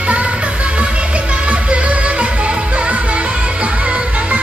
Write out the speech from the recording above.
言葉にしたら全て壊れちゃうかな。